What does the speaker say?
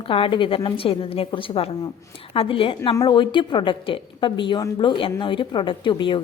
Card വിതരണം ചെയ്യുന്നതിനെക്കുറിച്ച് പറഞ്ഞു. അതിൽ നമ്മൾ ഒരു പ്രൊഡക്റ്റ്, ഇപ്പോൾ ബിയോണ്ട് ബ്ലൂ എന്ന ഒരു പ്രൊഡക്റ്റ് ഉപയോഗിച്ച്.